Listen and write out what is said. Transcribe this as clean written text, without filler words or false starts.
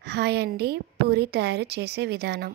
Hi అండి, పూరి తయారు చేసే విధానం.